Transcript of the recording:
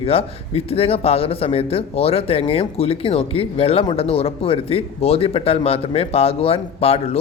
വിത്ത് തേങ്ങ പാകുന്ന സമയത്ത് ഓരോ തേങ്ങയും കുലുക്കി നോക്കി വെള്ളമുണ്ടെന്ന് ഉറപ്പുവരുത്തി ബോധ്യപ്പെട്ടാൽ മാത്രമേ പാകുവാൻ പാടുള്ളൂ.